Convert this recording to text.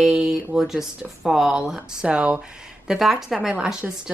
They will just fall. So the fact that my lashes still